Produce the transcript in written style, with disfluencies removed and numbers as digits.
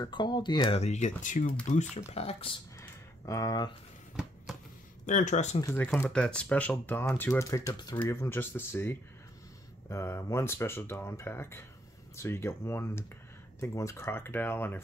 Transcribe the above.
They're called? Yeah, you get two booster packs. They're interesting because they come with that special Dawn too. I picked up three of them just to see. One special Dawn pack. So you get one, I think one's Crocodile, and I